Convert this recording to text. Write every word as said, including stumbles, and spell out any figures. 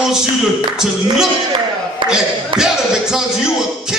Wants you to, to look at better because you were.